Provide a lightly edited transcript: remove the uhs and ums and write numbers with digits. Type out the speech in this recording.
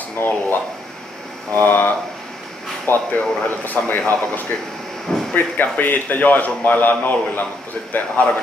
0. Pattijoen urheilijalta Sami Haapakoski pitkän piitte Joensuun maillaan nollilla, mutta sitten harmi.